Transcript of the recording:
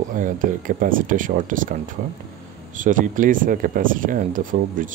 The capacitor short is confirmed. So replace the capacitor and the four bridge.